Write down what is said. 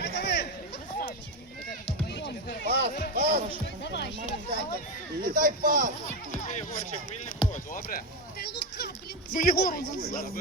Пас, пас! Не дай пас! Ну, Єгор,